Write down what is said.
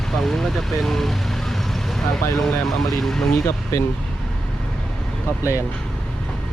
ฝั่งนู้นก็จะเป็น ทางไปโรงแรมอมรินทร์ตรงนี้ก็เป็น ท็อปแลนด์